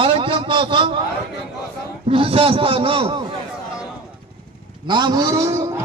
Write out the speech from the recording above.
ఆరోగ్యం కోసం కృషి చేస్తాను. నా ఊరు.